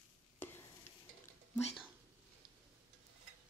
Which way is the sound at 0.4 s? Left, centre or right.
Centre.